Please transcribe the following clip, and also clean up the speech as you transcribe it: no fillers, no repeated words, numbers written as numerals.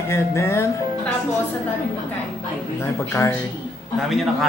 Head, man. Tapos, ang daming pagkain. Ang daming pagkain. Dami niya.